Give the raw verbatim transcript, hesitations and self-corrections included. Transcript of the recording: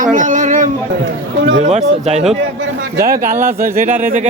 Viewers, যাই হোক যাই হোক, আল্লাহ যেটা রেজেকে।